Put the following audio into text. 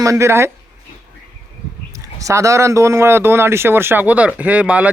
मंदिर आहे. साधारण 200-250 वर्ष अगोदर हे बालाजी.